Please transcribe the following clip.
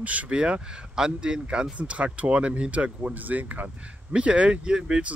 Schwer an den ganzen Traktoren im Hintergrund sehen kann. Michael hier im Bild zu